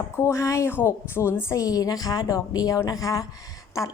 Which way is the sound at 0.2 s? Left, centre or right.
Left.